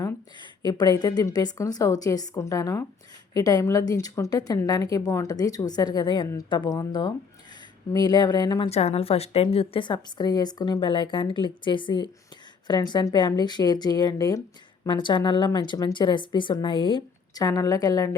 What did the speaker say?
ఇప్పుడైతే దింపేసుకుని సర్వ్ చేసుకుంటాను. ఈ టైంలో దించుకుంటే తినడానికి బాగుంటుంది. చూసారు కదా ఎంత బాగుందో. మీలో ఎవరైనా మన channel first time చూస్తే సబ్స్క్రైబ్ చేసుకుని బెల్ ఐకాన్ని క్లిక్ చేసి ఫ్రెండ్స్ అండ్ ఫ్యామిలీకి షేర్ చేయండి. మన ఛానల్లో మంచి మంచి రెసిపీస్ ఉన్నాయి. ఛానల్లోకి వెళ్ళండి.